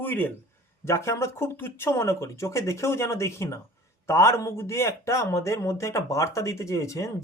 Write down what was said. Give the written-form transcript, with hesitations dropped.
Quirrell, যাকে আমরা খুব তুচ্ছ মনে করি, চোখে দেখেও যেন দেখি না, তার মুখ দিয়ে একটা আমাদের মধ্যে একটা বার্তা দিতে চেয়েছেন।